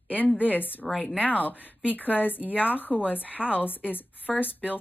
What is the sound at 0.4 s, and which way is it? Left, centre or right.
Speech, left.